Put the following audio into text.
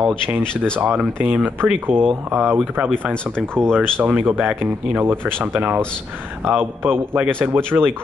All changed to this autumn theme. Pretty cool. We could probably find something cooler, so let me go back and look for something else. But like I said, what's really